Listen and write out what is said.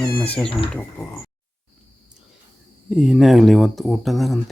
Message ಹೊಂಟಪ್ಪ. ಏನೇ ಆಗಲಿ, ಇವತ್ತು ಊಟದಾಗಂತ.